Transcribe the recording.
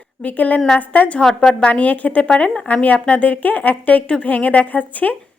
বিকেলের নাস্তায় ঝটপট বানিয়ে খেতে পারেন। আমি আপনাদেরকে একটা একটু ভেঙে দেখাচ্ছি।